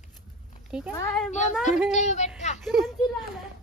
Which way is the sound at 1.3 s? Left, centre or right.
Left.